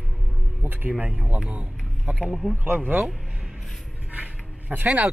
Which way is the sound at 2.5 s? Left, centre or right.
Right.